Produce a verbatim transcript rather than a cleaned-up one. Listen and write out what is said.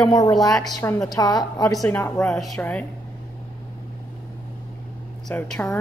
More relaxed from the top. Obviously not rushed, right? So turn.